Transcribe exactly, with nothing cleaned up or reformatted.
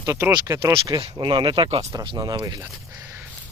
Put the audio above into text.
То трошки-трошки вона не така страшна на вигляд.